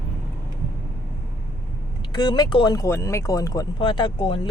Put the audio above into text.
คือไม่โกนขนไม่โกนขน เพราะถ้าโกน